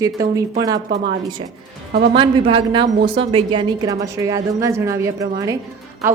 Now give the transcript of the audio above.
ચેતવણી પણ આપવામાં આવી છે. હવામાન વિભાગના મોસમ વૈજ્ઞાનિક રામાશ્રય યાદવના જણાવ્યા પ્રમાણે.